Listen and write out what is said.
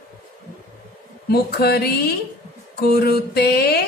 Mukhari Kurute.